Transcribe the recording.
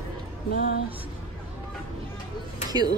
Mask. Cute.